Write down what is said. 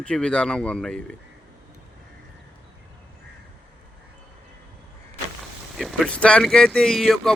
మంచి విధానంగా ఉన్నాయి ఇవి. ప్రస్తుతానికైతే ఈ యొక్క